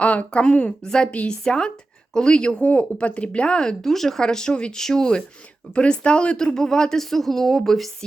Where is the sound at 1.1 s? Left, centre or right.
Left.